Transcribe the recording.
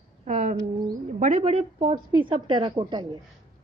बड़े बड़े पॉट्स भी सब टेराकोटा ही हैं।